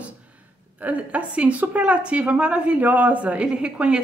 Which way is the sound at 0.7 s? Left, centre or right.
Right.